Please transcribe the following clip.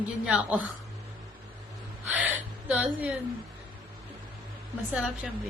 Bigyan niya ako. Tapos yun. Masarap siya,